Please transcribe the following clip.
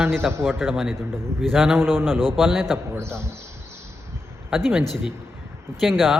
తప్పుపట్టడం అనేది ఉండదు. విధానంలో ఉన్న లోపాలనే తప్పుపడతాము. అది మంచిది. ముఖ్యంగా.